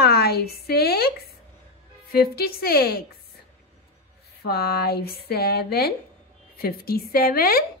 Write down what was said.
5, 6, 56. 5, 7, 57.